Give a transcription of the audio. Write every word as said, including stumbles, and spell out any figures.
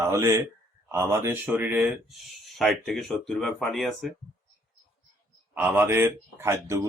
তাহলে আমাদের শরীরে ষাট থেকে সত্তর ভাগ পানি আছে। আমাদের খাদ্য।